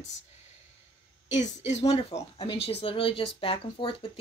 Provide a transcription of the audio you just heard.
Is wonderful. I mean, she's literally just back and forth with